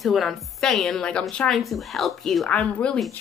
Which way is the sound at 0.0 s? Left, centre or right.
Centre.